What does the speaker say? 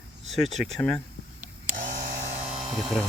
스위치를 켜면 이게 돌아갑니다.